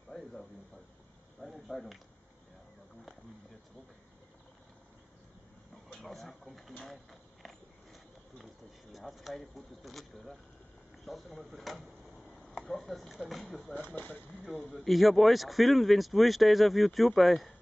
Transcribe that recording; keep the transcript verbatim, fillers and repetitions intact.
Frei ist er auf jeden Fall. Deine Entscheidung. Ja, aber gut, hol ihn wieder zurück. Ja, kommst du mal. Du bist der Schön. Hast beide Fotos erwischt, oder? Schau's dir nochmal kurz an. Ich hoffe, dass es keine Videos, weil er hat mal gesagt, Video wird. Ich hab alles gefilmt, wenn's du willst, stell ich's auf YouTube ein.